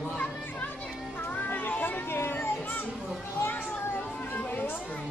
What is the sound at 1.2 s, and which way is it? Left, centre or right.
Children playing, left.